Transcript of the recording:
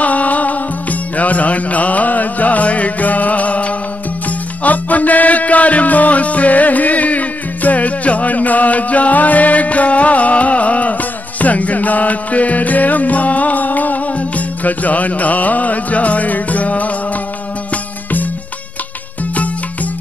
याराना जाएगा। अपने कर्मों से ही पहचाना जाएगा, संग ना तेरे माल खजाना जाएगा।